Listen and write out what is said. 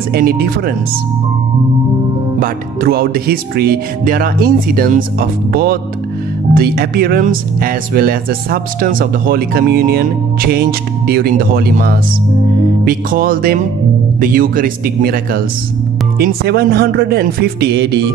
Any difference. But throughout the history, there are incidents of both the appearance as well as the substance of the Holy Communion changed during the Holy Mass. We call them the Eucharistic miracles. In 750 AD,